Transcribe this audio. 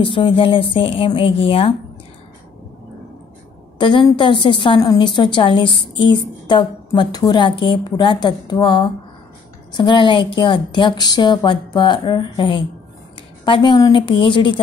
विश्वविद्यालय से MA किया। तदनंतर से सन 1940 ईस्वी तक मथुरा के पुरातत्व संग्रहालय के अध्यक्ष पद पर रहे। बाद में उन्होंने PhD।